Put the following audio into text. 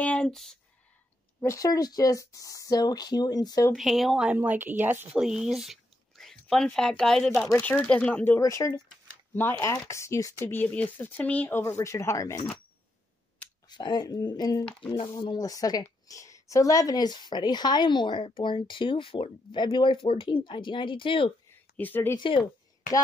And Richard is just so cute and so pale. I'm like, yes, please. Fun fact, guys, about Richard. Does not do Richard. My ex used to be abusive to me over Richard Harmon. And not on the list. Okay. So 11 is Freddie Highmore, born February 14th, 1992. He's 32.